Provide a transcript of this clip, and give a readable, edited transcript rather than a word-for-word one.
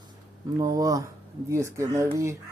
Нова, диски нові.